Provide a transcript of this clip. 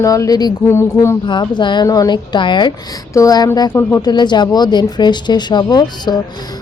Already ঘুম ঘুম ভাব, জায়ান অনেক টায়ার্ড। তো আমরা এখন হোটেলে যাব, দেন ফ্রেশ ট্রেশ হবো। সো।